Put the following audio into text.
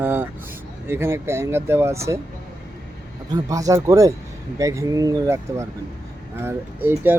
এখানে একটা হ্যাঙ্গার দেওয়া আছে, আপনার বাজার করে ব্যাগ হ্যাঙ্গিং করে রাখতে পারবেন। আর এইটা।